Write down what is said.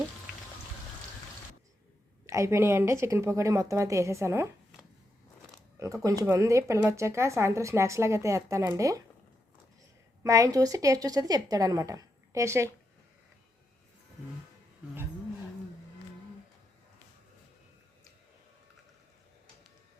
అయిపోయినాయండి చికెన్ పకోడీ మొత్తం అయితే వేసేసాను. ఇంకా కొంచెం ఉంది, పిల్లలు వచ్చాక సాయంత్రం స్నాక్స్ లాగా అయితే వేస్తానండి. మా ఆయన చూసి టేస్ట్ చూసి అయితే చెప్తాడనమాట. టేస్ట్ చేయి.